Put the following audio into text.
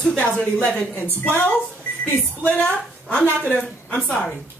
2011 and 12 be split up. I'm sorry.